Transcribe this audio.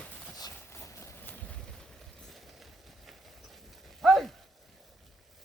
Hey!